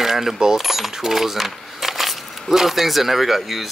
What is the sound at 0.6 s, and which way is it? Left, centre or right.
Speech, centre.